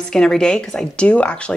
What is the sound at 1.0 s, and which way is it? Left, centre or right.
Speech, left.